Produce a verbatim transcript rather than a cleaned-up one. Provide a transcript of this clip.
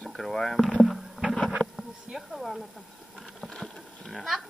Закрываем. Не съехала она там? Нет.